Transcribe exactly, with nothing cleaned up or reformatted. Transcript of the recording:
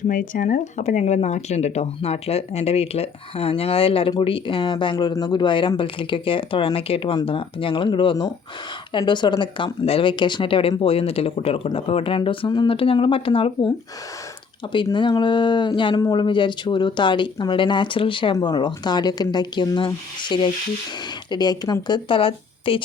My channel. അപ്പോൾ ഞങ്ങൾ നാട്ടിലുണ്ട് കേട്ടോ. നാട്ടിൽ എന്റെ വീട്ടിൽ ഞങ്ങളെല്ലാവരും കൂടി ബാംഗ്ലൂരിൽ നിന്ന് ഗുരുവായൂർ അമ്പലത്തിലേക്കൊക്കെ തൊഴാനൊക്കെ ആയിട്ട് വന്നതാണ്. അപ്പോൾ ഞങ്ങളും ഇങ്ങോട്ട് വന്നു. രണ്ട് ദിവസം ഇവിടെ നിൽക്കാം, എന്തായാലും വെക്കേഷനായിട്ട് എവിടെയും പോയി വന്നിട്ടില്ല കുട്ടികൾക്കുണ്ട്. അപ്പോൾ ഇവിടെ രണ്ട് ദിവസം നിന്നിട്ട് ഞങ്ങൾ മറ്റന്നാൾ പോവും. അപ്പോൾ ഇന്ന് ഞങ്ങൾ ഞാനും മോളും വിചാരിച്ചു ഒരു താളി, നമ്മളുടെ നാച്ചുറൽ ഷാമ്പു ആണല്ലോ, താളിയൊക്കെ ഉണ്ടാക്കി ഒന്ന് ശരിയാക്കി റെഡിയാക്കി നമുക്ക് തല തേച്ച്.